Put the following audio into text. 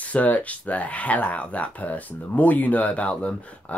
Search the hell out of that person. The more you know about them,